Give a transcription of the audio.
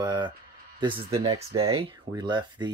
This is the next day. We left the